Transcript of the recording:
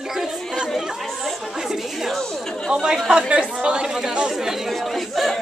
Oh my god, there's so many girls.